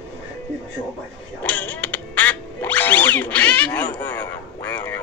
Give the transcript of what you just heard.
你嘛是我拜托你啊。